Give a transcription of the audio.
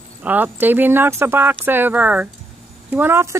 Oh, Damien knocks the box over. He went off the